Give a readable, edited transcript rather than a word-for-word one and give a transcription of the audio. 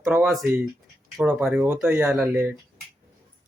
प्रवास आहे, थोडंफार होतं यायला लेट.